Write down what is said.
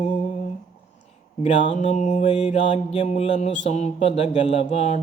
జ్ఞానము వైరాగ్యములను సంపద గలవాడు.